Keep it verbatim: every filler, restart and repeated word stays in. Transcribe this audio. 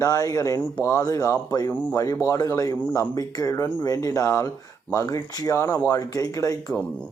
விநாயகரின் பாதுகாப்பையும் வழிபாடுகளையும் நம்பிக்கையுடன் வேண்டினால் மகிழ்ச்சியான வாழ்க்கை கிடைக்கும்.